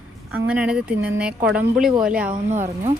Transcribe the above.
അങ്ങനെയാണ് ഇത് തിന്നുന്നത്. കൊടംപുളി പോലെ ആവുമെന്ന് പറഞ്ഞു.